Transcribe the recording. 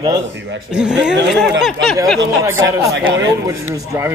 All of you, actually. The other one I got is spoiled, which was driving.